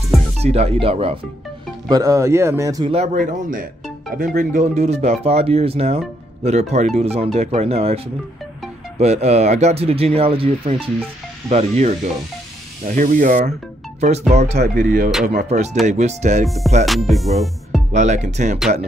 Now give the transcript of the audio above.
Instagram, c.e.ralphie. But yeah, man, to elaborate on that, I've been breeding Goldendoodles about 5 years now. Litter of party doodles on deck right now, actually. But I got to the genealogy of Frenchies about a year ago. Now here we are, first vlog type video of my first day with Static, the Platinum Big Rope, Lilac and Tan Platinum.